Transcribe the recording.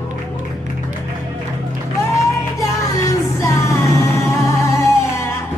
Way down inside.